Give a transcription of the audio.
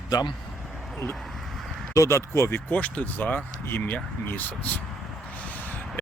Дам додаткові кошти за ім'я Нісенс.